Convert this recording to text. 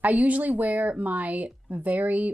I usually wear my very